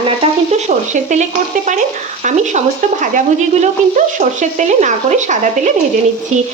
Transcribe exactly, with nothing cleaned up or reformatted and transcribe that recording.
রান্নাটা কিন্তু সর্ষের তেলে করতে পারেন। আমি সমস্ত ভাজাভুজিগুলো কিন্তু সর্ষের তেলে না করে সাদা তেলে ভেজে নিচ্ছি।